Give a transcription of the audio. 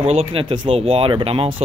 We're looking at this little water, but I'm also